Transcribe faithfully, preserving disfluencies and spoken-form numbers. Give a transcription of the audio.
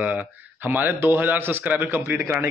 हमारे दो हज़ार सब्सक्राइबर कंप्लीट कराने।